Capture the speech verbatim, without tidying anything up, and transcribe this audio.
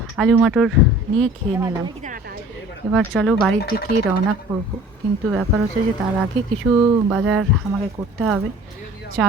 আলু মটর নিয়ে খেয়ে নিলাম। এবার চলো বাড়ির দিকে রওনা করব, কিন্তু ব্যাপার হচ্ছে যে তার আগে কিছু বাজার আমাকে করতে হবে। চাল।